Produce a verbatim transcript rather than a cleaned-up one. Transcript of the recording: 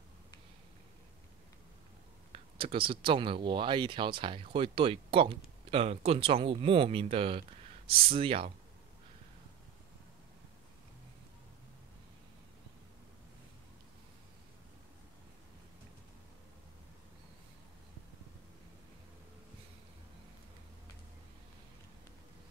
这个是中了我爱一条柴，会对棍呃棍状物莫名的撕咬。